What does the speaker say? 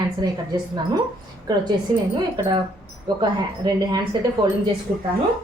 Hands నేను cut చేస్తున్నాను. ఇక్కడ వచ్చేసి నేను ఇక్కడ ఒక రెండు హ్యాండ్స్కి అయితే ఫోల్డింగ్ చేసి కుట్టాను.